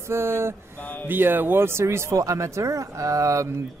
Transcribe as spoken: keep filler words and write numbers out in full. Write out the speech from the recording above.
Uh, the uh, World Series for Amateur. Um,